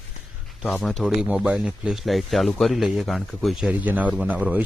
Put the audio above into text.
તો આપણે થોડી મોબાઈલની ફ્લેશ લાઇટ ચાલુ કરી લઈએ, કારણ કે કોઈ ઝેરી જનાવર બનાવર હોય.